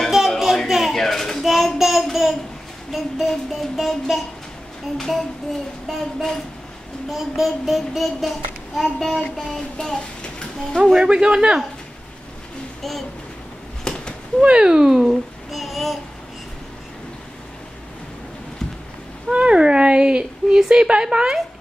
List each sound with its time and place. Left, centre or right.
0.2 s a sound: centre
0.9 s a sound: centre
1.4 s child singing: centre
9.6 s speech: centre
10.8 s speech: centre
13.8 s a sound: left
14.4 s speech: right
14.7 s speech: centre
15.0 s child singing: centre
19.3 s speech: right